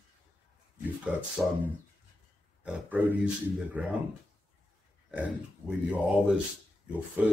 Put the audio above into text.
You've got some produce in the ground, and when you harvest your first